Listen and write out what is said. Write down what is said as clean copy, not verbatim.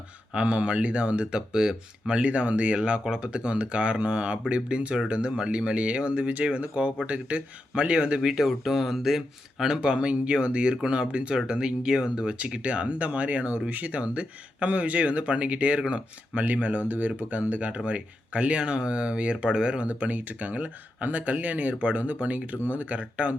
ஆமாம், மல்லி தான் வந்து தப்பு, மல்லி தான் வந்து எல்லா குழப்பத்துக்கும் வந்து காரணம் அப்படி இப்படின்னு சொல்லிட்டு வந்து மல்லி மல்லியே வந்து விஜய் வந்து கோவப்பட்டுக்கிட்டு மல்லியை வந்து வீட்டை விட்டும் வந்து அனுப்பாமல் இங்கேயே வந்து இருக்கணும் அப்படின்னு சொல்லிட்டு வந்து இங்கேயே வந்து வச்சுக்கிட்டு அந்த மாதிரியான ஒரு விஷயத்த வந்து நம்ம விஜய் வந்து பண்ணிக்கிட்டே இருக்கணும். மல்லி மேலே வந்து வெறுப்பு கந்து காட்டுற மாதிரி கல்யாணம் ஏற்பாடு வேறு வந்து பண்ணிக்கிட்டு இருக்காங்கல்ல, அந்த கல்யாண ஏற்பாடு வந்து பண்ணிக்கிட்டு இருக்கும்போது கரெக்டாக வந்து.